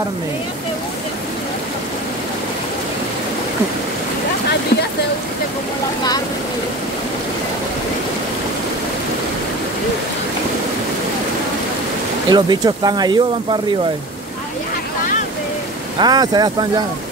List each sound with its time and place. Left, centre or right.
12.3 s speech: centre
16.0 s speech: centre